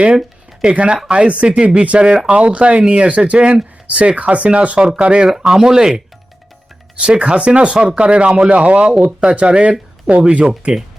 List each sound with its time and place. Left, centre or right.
0.6 s speech: right
5.3 s speech: centre
7.0 s speech: right
8.9 s speech: centre
9.2 s speech: right